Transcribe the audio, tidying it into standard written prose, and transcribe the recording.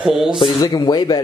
Holes. But he's looking way better.